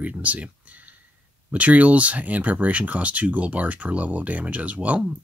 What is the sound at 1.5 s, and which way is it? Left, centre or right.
Speech, right.